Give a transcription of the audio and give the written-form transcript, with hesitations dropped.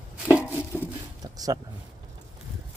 ទឹកសុទ្ធ។